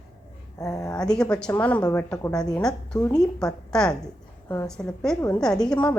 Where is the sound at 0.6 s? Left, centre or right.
Centre.